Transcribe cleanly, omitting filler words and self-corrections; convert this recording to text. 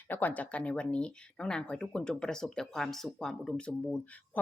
แล้วก่อนจากกันในวันนี้ น้องนางขอให้ทุกคนจงประสบแต่ความสุขความอุดมสมบูรณ์